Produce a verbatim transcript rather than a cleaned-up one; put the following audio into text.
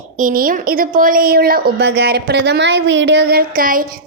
ഇനിയും ഇതുപോലെയുള്ള ഉപകാരപ്രദമായ വീഡിയോകൾക്കായി.